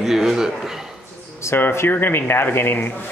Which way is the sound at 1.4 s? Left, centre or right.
Left.